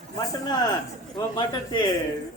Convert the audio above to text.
Mutton, वो mutton ते।